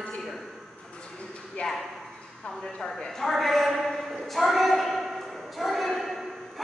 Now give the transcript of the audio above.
Cedar. Yeah, tell them to target. Target! Target! Target!